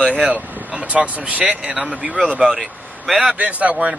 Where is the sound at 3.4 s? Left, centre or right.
Right.